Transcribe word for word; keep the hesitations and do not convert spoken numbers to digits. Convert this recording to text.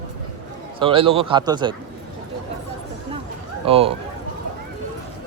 सगळे लोक खातच आहेत. हो.